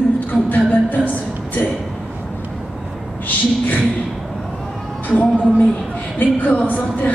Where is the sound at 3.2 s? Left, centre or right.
Left.